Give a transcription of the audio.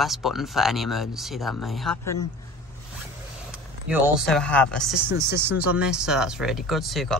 SOS button for any emergency that may happen. You also have assistance systems on this, so that's really good. So you've got